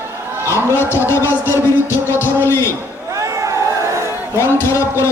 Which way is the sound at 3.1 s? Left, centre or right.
Right.